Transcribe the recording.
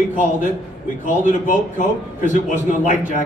We called it. We called it a boat coat because it wasn't a life jacket.